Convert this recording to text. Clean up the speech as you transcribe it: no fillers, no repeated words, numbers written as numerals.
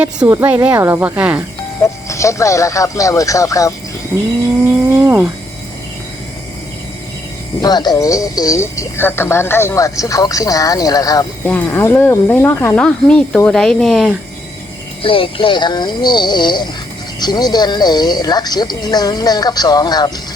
ดสูตรไว้แล้วเหรอบ่ค่ะ เฮ็ดไว้แล้วครับ แม่เบิกทรัพย์ครับ โอ้ งวดไอ้รัฐบาลไทยงวด 16 สิงหานี่แหละครับ จ้าเอาเริ่มเลยเนาะค่ะเนาะมีตัวใดแน่ เลขอันมีสิมีเด่นไอ้หลักสิบ 1 1กับ 2ครับ